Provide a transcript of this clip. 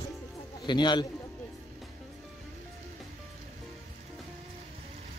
Genial.